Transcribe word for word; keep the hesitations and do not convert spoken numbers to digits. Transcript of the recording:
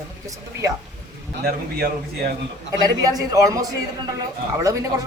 Because of the P R. എല്ലാവർക്കും P R work ചെയ്യാറുണ്ടല്ലോ. എല്ലാവരും P R ചെയ്ത് almost ചെയ്തിട്ടുണ്ടല്ലോ. അവള് പിന്നെ കുറച്ച്.